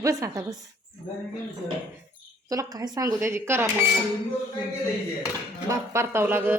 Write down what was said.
बस आता बस. तुला काय सांगू त्याची करा मग भात परतावं लाग.